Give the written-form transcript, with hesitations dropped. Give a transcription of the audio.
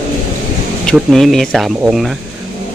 ชุดนี้มี3องค์นะ